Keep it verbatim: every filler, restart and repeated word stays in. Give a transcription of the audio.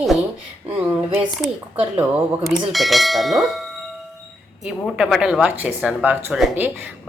వేసి కుక్కర్లో ఒక విజిల్ పెట్టేస్తాను. ఈ మూడు టమాటాలు వాష్ చేసినాను బాగా చూడండి.